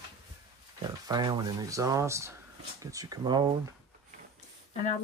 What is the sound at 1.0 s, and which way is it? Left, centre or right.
Speech, centre.